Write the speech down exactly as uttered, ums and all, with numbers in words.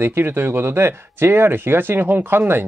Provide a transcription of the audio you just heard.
できるということで、ジェイアール東日本管内に。